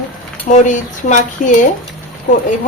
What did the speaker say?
মরিচ মাখিয়ে।